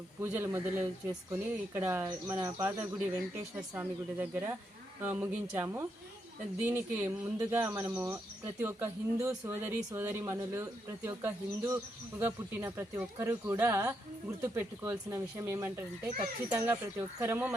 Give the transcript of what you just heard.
పూజలు మొదలు చేసుకుని ఇక్కడ మన పాత గుడి వెంకటేశ్వర స్వామి గుడి దగ్గర ముగించాము. దీనికి ముందుగా మనము ప్రతి ఒక్క హిందూ సోదరి సోదరిమణులు, ప్రతి ఒక్క హిందూగా పుట్టిన ప్రతి ఒక్కరూ కూడా గుర్తు పెట్టుకోవాల్సిన విషయం ఏమంటారంటే, ఖచ్చితంగా ప్రతి ఒక్కరము.